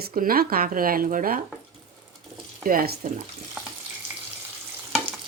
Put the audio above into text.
వేసుకున్న కాకరకాయలు కూడా వేస్తున్నా.